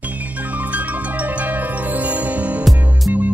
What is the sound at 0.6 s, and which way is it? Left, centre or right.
Music, right.